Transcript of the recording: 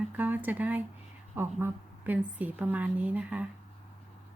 ก็จะได้ออกมาเป็นสีประมาณนี้นะคะ